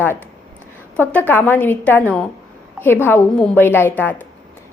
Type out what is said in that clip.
फक्त कामानिमित्तानं हे भाऊ मुंबईला येतात.